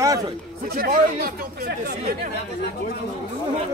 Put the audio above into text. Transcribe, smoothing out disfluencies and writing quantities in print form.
Futebol é isso.